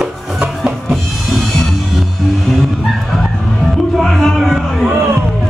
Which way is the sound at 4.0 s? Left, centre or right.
Centre.